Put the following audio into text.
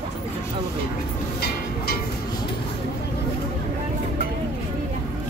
Elevator.